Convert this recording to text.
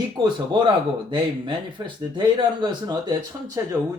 믿고서 뭐라고? They manifest. They라는 것은 어때? 천체죠.